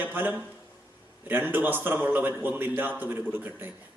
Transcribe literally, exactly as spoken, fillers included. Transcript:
ഫലം? രണ്ട് വസ്ത്രമുള്ളവൻ ഒന്നില്ലാത്തവന് കൊടുക്കട്ടെ.